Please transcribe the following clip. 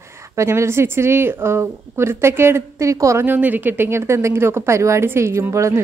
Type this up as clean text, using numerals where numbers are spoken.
അപ്പോൾ ഞാൻ വിചാരിച്ചു ഇച്ചിരി കുരുത്തക്കേട് ഇത്തിരി കുറഞ്ഞൊന്നിരിക്കട്ടെ ഇങ്ങനത്തെ എന്തെങ്കിലുമൊക്കെ പരിപാടി ചെയ്യുമ്പോഴെന്ന്.